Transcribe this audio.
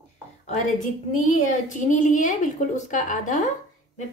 और जितनी चीनी ली है बिल्कुल उसका आधा मैं।